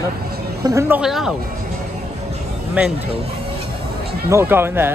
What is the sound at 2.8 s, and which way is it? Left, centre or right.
Speech, centre.